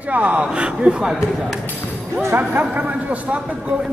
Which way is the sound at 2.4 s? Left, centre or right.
Right.